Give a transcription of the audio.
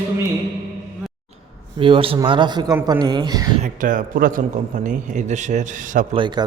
তুমি। Viewers, মারাফি company একটা পুরাতন কোম্পানি, এই দেশের সাপ্লাই কাজ।